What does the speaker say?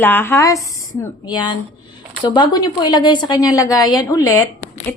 Alahas. Yan. So, bago nyo po ilagay sa kanyang lagayan ulit,